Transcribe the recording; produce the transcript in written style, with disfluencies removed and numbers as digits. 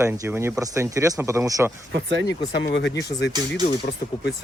Мені просто интересно, тому що по ценнику саме вигідніше зайти в Lidl і просто купити.